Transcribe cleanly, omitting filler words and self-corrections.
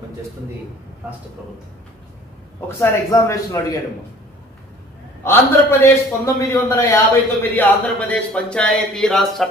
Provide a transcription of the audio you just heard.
చేస్తుంది రాష్ట్ర ప్రభుత్వం. ఒకసారి ఎగ్జామినేషన్ అడిగాడు, ఆంధ్రప్రదేశ్ 1959 ఆంధ్రప్రదేశ్ పంచాయతీ రాజ్.